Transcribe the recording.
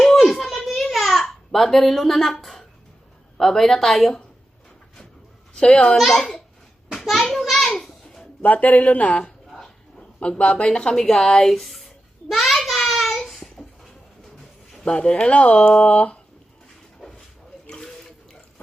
Sa Manila. Battery low na, nak. Babay na tayo. So, yun. Bye, guys. Battery low na. Magbabay na kami, guys. Bye, guys. Battery hello.